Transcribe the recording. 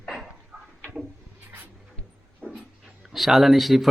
शाल आणि श्रीफळ.